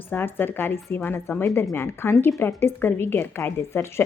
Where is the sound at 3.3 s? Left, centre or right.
Left.